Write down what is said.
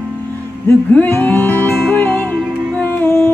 The green, green grass.